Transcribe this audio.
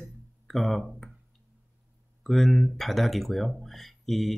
은 바닥이고요. 이